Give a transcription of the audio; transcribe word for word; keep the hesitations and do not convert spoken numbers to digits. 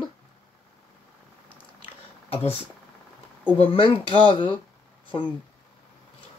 Aber es Moment gerade von.